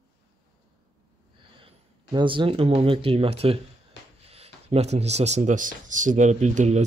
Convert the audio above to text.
Mənzilin ümumi qiyməti mətn hissəsində sizlərə bildiriləcək.